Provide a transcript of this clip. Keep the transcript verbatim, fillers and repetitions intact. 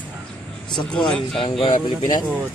Sa kuan. Sa Angola, Pilipinas. Oh.